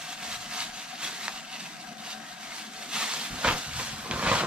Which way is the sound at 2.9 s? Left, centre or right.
Right.